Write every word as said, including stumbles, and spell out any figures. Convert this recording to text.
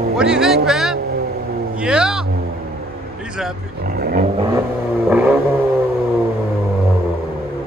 What do you think, man? Yeah? He's happy.